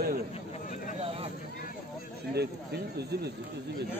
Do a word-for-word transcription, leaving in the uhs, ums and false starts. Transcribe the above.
Shunday qilsang, uzib uzib uzib uzib.